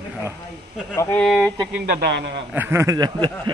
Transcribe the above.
Paki-check yung dadaanan.